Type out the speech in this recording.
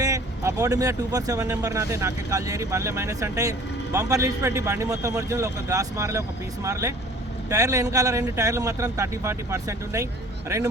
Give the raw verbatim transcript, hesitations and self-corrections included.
ఆ బోర్డు మీద two four seven number నాదే, నాకే కాల్ చేయరి. బండ్లే మైనస్ అంటే బంపర్ లిస్ట్ పెట్టి బండి మొత్తం ఒరిజినల్, ఒక గ్లాస్ మారలే, ఒక పీస్ మారలే. టైర్లు వెనకాల రెండు టైర్లు మాత్రం thirty forty percent ఉన్నాయి. రెండు.